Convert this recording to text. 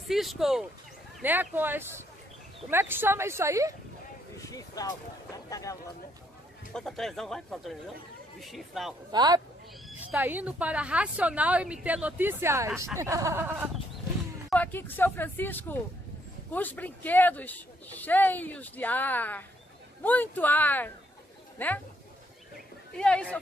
Francisco, né, com as... Como é que chama isso aí? Bichinho fralda. Tá gravando, né? Bota a televisão, vai pra televisão. Bichinho fralda. Vai. Está indo para Racional MT Notícias. Estou aqui com o seu Francisco, com os brinquedos cheios de ar, muito ar, né? E aí, seu